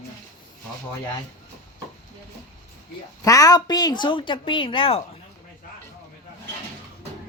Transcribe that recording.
พอ พอยาย เท้าปิ้งสุกจะปิ้งแล้ว